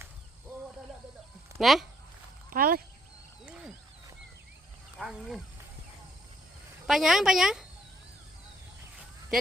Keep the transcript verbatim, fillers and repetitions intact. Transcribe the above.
โอ้ได้แล้วได้แล้ว นะ ไปเลย อังนี่ ไปยังไปยัง